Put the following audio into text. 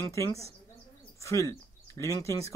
Things field, living things.